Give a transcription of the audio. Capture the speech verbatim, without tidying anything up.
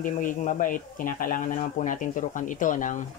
Hindi magiging mabait, kinakailangan na naman po natin turukan ito ng